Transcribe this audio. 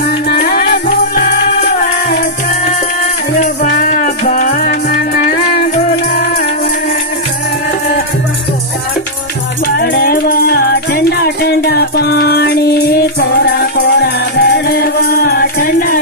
मना बुलावे यो बाबा मना बुलावे। बड़वा ठंडा ठंडा पानी कोरा कोरा बड़वा ठंडा।